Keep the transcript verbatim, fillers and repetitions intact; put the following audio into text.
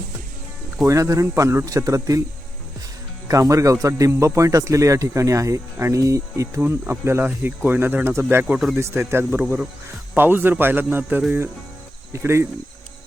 कोयना धरण पाणलोट क्षेत्रातील कामरगावचा डिंबा पॉईंट असलेल्या या ठिकाणी आहे आणि इथून आपल्याला हे कोयना धरणाचं बॅकवॉटर दिसतंय. त्याचबरोबर पाऊस जर पाहिलात ना, तर इकडे.